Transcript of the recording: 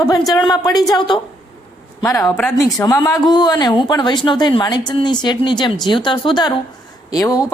ચરણમાં પડી જાવ તો મારા અપરાધની ક્ષમા માગું અને હું પણ વૈષ્ણવ થઈને માણેકચંદની શેઠની જેમ જીવતર સુધારું એવો.